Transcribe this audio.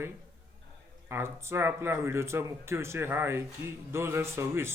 आजचा आपला व्हिडिओचा मुख्य विषय हा आहे की 2026.